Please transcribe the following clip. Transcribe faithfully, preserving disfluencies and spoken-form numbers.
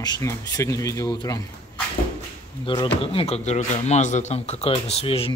Машина сегодня видел утром. Дорогая, ну как дорогая, Мазда там какая-то свеженькая.